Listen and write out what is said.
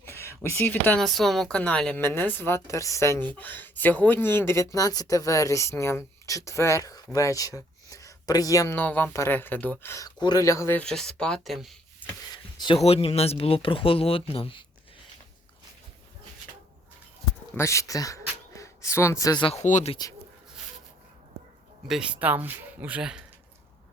Усіх вітаю на своєму каналі. Мене звати Арсеній. Сьогодні 19 вересня, четвер вечір. Приємного вам перегляду. Кури лягли вже спати. Сьогодні в нас було прохолодно. Бачите, сонце заходить. Десь там уже.